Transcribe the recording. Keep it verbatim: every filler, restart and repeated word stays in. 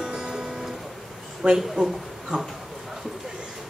喂，嗯，好。